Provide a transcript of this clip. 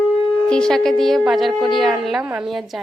তৃষাকে দিয়ে বাজার করিয়ে আনলাম, আমি আর যাই।